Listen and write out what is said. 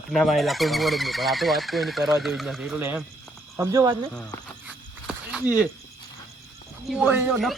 ના ભાઈ, કોઈ મોડ જ નહીં, પણ આ તો વાત કોઈને કરવા જેવી જ નથી, એટલે એમ સમજો વાત ને. એ ઓય.